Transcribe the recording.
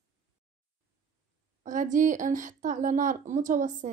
غادي نحطها على نار متوسطه.